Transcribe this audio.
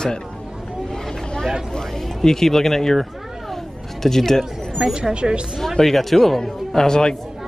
You keep looking at your... Did you dip? My treasures. Oh, you got two of them. I was like,